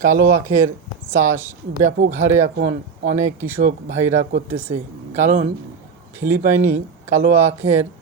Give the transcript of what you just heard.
কালো আখের চাষ ব্যাপক হারে এখন অনেক কৃষক ভাইরা করতেছে, কারণ ফিলিপাইনি কালো আখের।